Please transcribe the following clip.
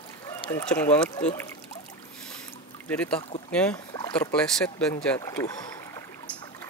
Kenceng banget tuh. Jadi takutnya terpleset dan jatuh.